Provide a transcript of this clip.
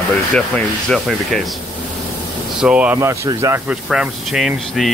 But it's definitely the case. So I'm not sure exactly which parameters to change. The